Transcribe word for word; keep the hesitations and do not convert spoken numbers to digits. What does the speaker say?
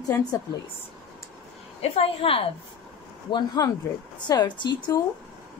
Tens place. If I have one hundred thirty-two.